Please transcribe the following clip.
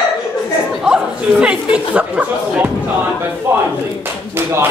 It took a long time, but finally we got.